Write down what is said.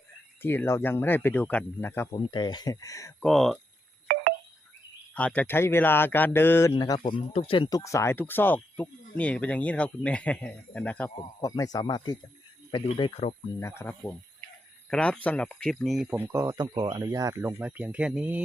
ที่เรายังไม่ได้ไปดูกันนะครับ ผมแต่ ก็ อาจจะใช้เวลาการเดินนะครับ ผมทุกเส้นทุกสายทุกซอกทุกนี่เป็นอย่างนี้นะครับคุณแม่ นะครับ ผมก็ไม่สามารถที่จะไปดูได้ครบนะครับผม ครับสำหรับคลิปนี้ผมก็ต้องขออนุญาตลงไว้เพียงแค่นี้